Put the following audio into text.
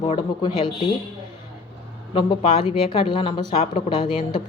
உடம்புக்கும் ஹெல்த்தி. ரொம்ப பாதி வேக்காடெலாம் நம்ம சாப்பிடக்கூடாது எந்த.